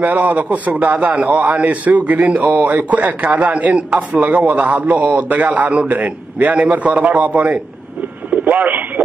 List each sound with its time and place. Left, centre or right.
0.0 s a man's voice: right
8.3 s radio: right